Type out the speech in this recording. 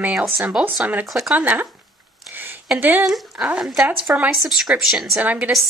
Mail symbol, so I'm going to click on that. And then that's for my subscriptions, and I'm going to